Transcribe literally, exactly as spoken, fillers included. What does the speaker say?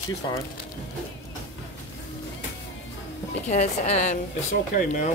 She's fine. Because, um... It's okay, man.